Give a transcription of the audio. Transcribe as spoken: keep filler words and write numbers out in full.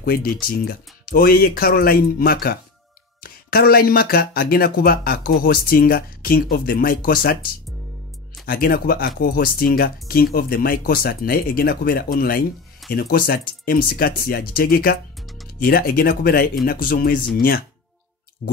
Kwedatinga. Oyo ye Caroline Maka. Caroline Maka agenda kuba aco-hostinga King of the Mic concert, agenda kuba aco-hostinga King of the Mic concert, naye egenda kubeera online. Eno concert M C Kats yagitegeka era egenda kubeerayo ennaku z'omwezi nnya.